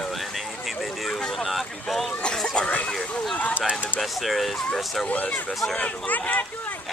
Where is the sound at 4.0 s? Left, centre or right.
Centre.